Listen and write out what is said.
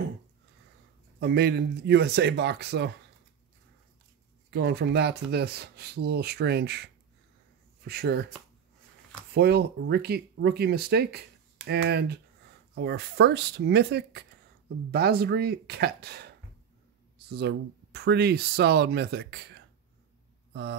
A made in USA box, so going from that to this, it's a little strange for sure. Foil Rookie Mistake, and our first mythic, Basri Ket. This is a pretty solid mythic.